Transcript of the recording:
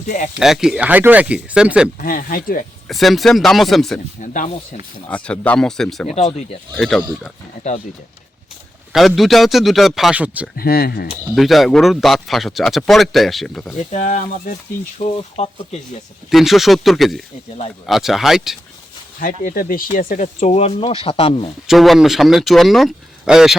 একই। একই, হাইটও একই, সেম সেম। হ্যাঁ, হাইটও এক। সেম সেম, দামও সেম সেম। হ্যাঁ, দামও সেম সেম। আচ্ছা, দামও সেম সেম। এটাও দুইটা। এটাও দুইটা। হ্যাঁ, এটাও দুইটা। কারণ দুইটা হচ্ছে, দুইটা ফাঁস হচ্ছে। হ্যাঁ হ্যাঁ দুইটা গরুর দাঁত ফাঁস হচ্ছে। আচ্ছা, পরেরটাই আসি আমরা তাহলে। এটা আমাদের 370 কেজি আছে। 370 কেজি। এটা লাইভ। আচ্ছা, হাইট? হাইট এটা বেশি আছে, এটা 54 57। 54, সামনে 54।